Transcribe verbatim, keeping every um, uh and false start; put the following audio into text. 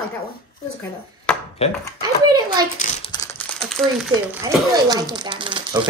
I like that one. It was okay though. Okay. I rate it like a three too. I didn't really like it that much. Okay.